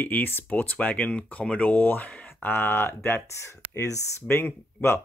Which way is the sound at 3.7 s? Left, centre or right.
Left.